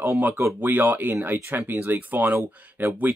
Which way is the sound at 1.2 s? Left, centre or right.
Right.